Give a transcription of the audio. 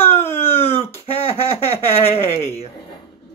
Okay.